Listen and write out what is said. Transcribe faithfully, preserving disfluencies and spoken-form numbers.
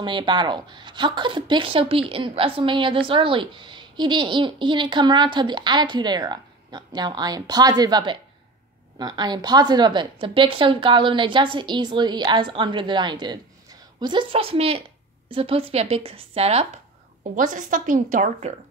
WrestleMania battle. How could the Big Show be in WrestleMania this early? He didn't even, he didn't come around till the Attitude Era. No, now I am positive of it. I am positive of it. The Big Show got eliminated just as easily as Andre the Giant did. Was this WrestleMania supposed to be a big setup? Or was it something darker?